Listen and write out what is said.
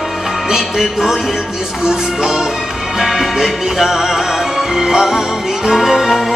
Ni te doy el disgusto de mirar a mi dolor.